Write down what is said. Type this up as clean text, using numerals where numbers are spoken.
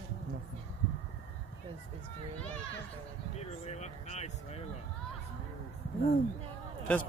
Nothing. Is Drew like, is there like a Peter, Layla. Nice, Layla. Just.